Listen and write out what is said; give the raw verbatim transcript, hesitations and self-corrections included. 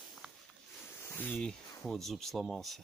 И вот зуб сломался.